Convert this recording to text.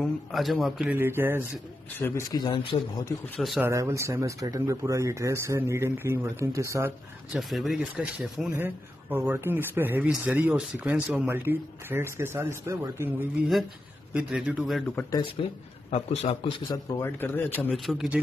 आज हम आपके लिए लेके आए शेबिस की जानिब से बहुत ही खूबसूरत सा arrival, same as pattern पे पूरा ये ड्रेस है, neat and clean working के साथ। अच्छा, फैब्रिक इसका शेफून है और वर्किंग इस पे हैवी जरी और सीक्वेंस और मल्टी थ्रेड्स के साथ इस पे वर्किंग हुई हुई है। With ready to wear dupatta इस पे आपको इसके साथ प्रोवाइड कर रहे हैं। अच्छा, मेक श्योर कीजिए।